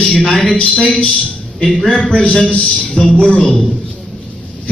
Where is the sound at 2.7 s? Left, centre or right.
Left.